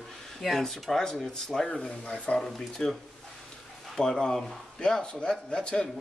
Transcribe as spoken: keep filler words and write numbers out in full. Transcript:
Yeah. And surprisingly, it's lighter than I thought it would be too. But um, yeah, so that that's it.